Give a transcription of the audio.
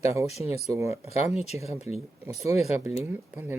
Наголошення слова граблі чи граблі. У слові граблі.